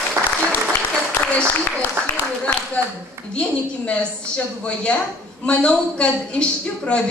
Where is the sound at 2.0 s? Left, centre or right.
Right.